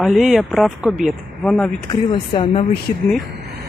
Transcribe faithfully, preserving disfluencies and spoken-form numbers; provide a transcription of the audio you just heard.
Алея прав Кобєт. Вона відкрилася на вихідних.